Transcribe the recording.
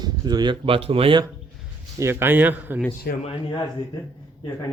જો એક બાથરૂમ અહીંયા, એક અહીંયા અને સેમ આની આ જ રીતે એક આની.